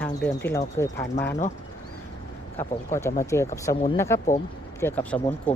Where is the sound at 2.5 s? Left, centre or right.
Centre.